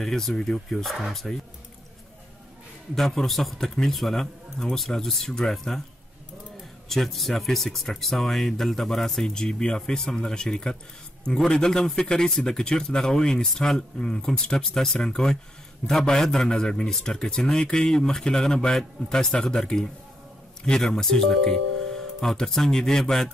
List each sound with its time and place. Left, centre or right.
0.0 s speech: centre
2.9 s speech: centre
6.9 s speech: centre